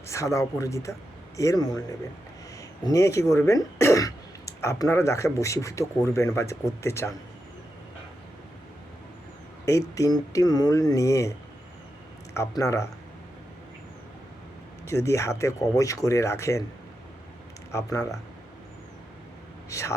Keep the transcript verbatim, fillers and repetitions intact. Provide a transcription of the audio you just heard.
সাদা অপরাজিতা, এর মূল নেবেন। নিয়ে কী করবেন, আপনারা যাকে বশীভূত করবেন বা করতে চান, এই তিনটি মূল নিয়ে আপনারা যদি হাতে কবচ করে রাখেন, আপনারা।